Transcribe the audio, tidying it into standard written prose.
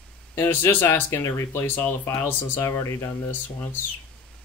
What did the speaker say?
And it's just asking to replace all the files since I've already done this once.